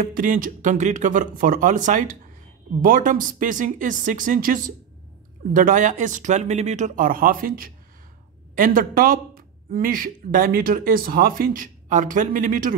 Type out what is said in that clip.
3-inch concrete cover for all side. Bottom spacing is 6 inches. The dia is 12 millimeter or half inch. And the top mesh diameter is half inch or 12 millimeter.